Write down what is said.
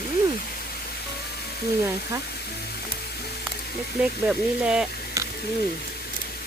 นี่ไงคะ เล็กๆแบบนี้แหละ นี่